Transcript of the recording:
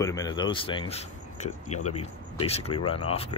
Put them into those things, 'cause, you know, they'll be basically run off grid.